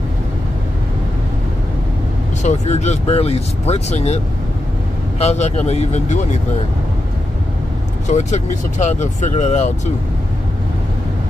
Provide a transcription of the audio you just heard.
So if you're just barely spritzing it, how's that going to even do anything? So it took me some time to figure that out too.